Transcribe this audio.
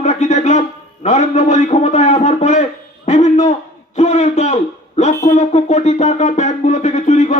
আমরা কি দেখলাম? নরেন্দ্র মোদী ক্ষমতায় আসার পরে বিভিন্ন চোরের দল লক্ষ লক্ষ কোটি টাকা ব্যাংকগুলো থেকে চুরি করে।